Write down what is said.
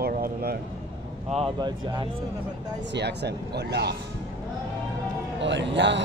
I don't know. Ah, but it's the accent. It's the accent. Hola. Hola.